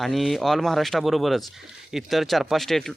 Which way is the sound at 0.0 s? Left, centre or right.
Centre.